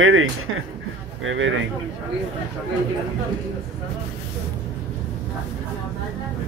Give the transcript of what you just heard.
Waiting. We're waiting.